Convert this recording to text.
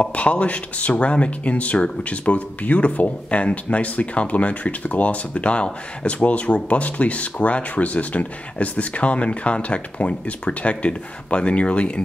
A polished ceramic insert, which is both beautiful and nicely complementary to the gloss of the dial, as well as robustly scratch resistant, as this common contact point is protected by the nearly